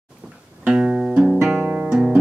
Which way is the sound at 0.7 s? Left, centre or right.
Centre.